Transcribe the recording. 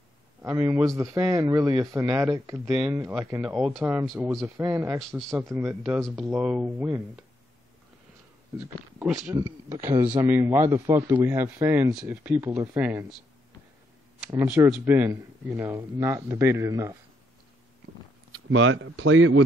I mean, was the fan really a fanatic then, like in the old times, or was a fan actually something that does blow wind? It's a good question, because, I mean, why the fuck do we have fans if people are fans? And I'm sure it's been, you know, not debated enough. But play it with